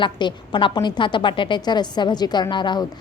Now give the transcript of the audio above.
लागते. पण आपण इथं आता बटाट्याचा रस्सा भाजी करणार आहोत.